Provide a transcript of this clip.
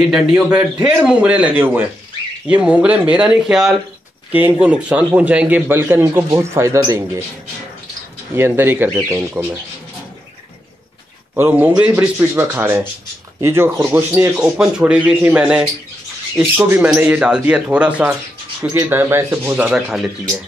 ये डंडियों पे ढेर मूंगरे लगे हुए हैं। ये मूंगरे मेरा नहीं ख्याल कि इनको नुकसान पहुंचाएंगे, बल्कि इनको बहुत फ़ायदा देंगे। ये अंदर ही कर देता हूँ इनको मैं। और वो मूंगरे ही बड़ी स्पीड में खा रहे हैं। ये जो खरगोशनी एक ओपन छोड़ी हुई थी मैंने, इसको भी मैंने ये डाल दिया थोड़ा सा, क्योंकि दाएं बाएं से बहुत ज़्यादा खा लेती है।